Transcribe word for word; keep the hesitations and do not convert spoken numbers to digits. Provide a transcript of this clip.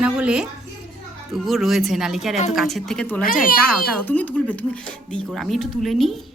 না বলে তবুও রয়েছে, নালে কি আর এত কাছের থেকে তোলা যায়? দাঁড়াও দাঁড়াও, তুমি তুলবে, তুমি দিই করো, আমি একটু তুলে নিই।